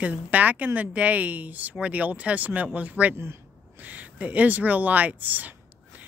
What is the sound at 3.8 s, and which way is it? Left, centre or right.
Speech, right.